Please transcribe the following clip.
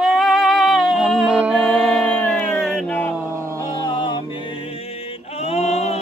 Amen. Amen.